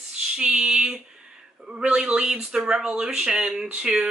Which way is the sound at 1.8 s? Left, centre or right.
Centre.